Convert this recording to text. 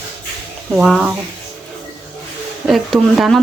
Wow, একদম দানা।